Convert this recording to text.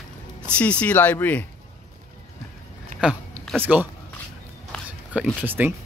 Cixi Library. Let's go. Quite interesting.